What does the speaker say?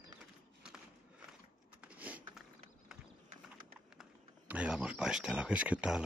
Ahí vamos para este lado, es que está.